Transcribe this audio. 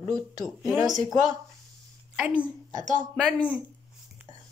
Loto. Et là, c'est quoi? Ami. Attends. Mamie.